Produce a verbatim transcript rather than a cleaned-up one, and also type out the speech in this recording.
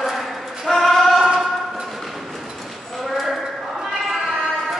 Over. Oh my god.